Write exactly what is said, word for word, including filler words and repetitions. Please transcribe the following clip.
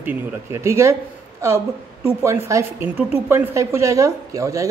Continue रखिए, ठीक है। अब two point five into two point five हो जाएगा, क्या हो जाएगा?